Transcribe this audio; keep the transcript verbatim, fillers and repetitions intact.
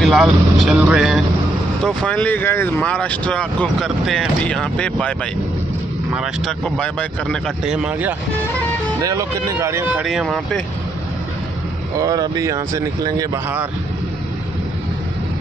फिलहाल चल रहे हैं। तो फाइनली गाइस महाराष्ट्र को करते हैं अभी यहाँ पे बाय बाय। महाराष्ट्र को बाय बाय करने का टाइम आ गया। देख लो कितनी गाड़ियाँ खड़ी हैं वहाँ पे, और अभी यहाँ से निकलेंगे बाहर।